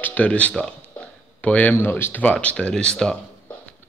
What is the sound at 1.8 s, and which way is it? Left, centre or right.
Speech, left.